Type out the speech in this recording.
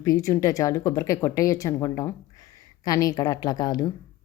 పీచు ఉంటే చాలు కొబ్బరికాయ కొట్టేయచ్చు అనుకుంటాం, కానీ ఇక్కడ అట్లా కాదు.